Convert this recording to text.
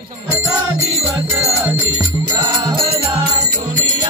दिवस.